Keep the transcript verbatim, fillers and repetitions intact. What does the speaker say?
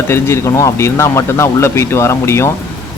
தெரிஞ்சிருக்கணும். அப்படி இருந்தால் மட்டும்தான் உள்ளே போயிட்டு வர முடியும்.